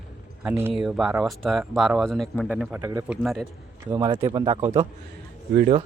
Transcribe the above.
आणि 12 वाजता, 12 वाजून 1 मिनिटांनी फटाकडे फुटणार आहेत, तर तुम्हाला ते पण दाखवतो व्हिडिओ.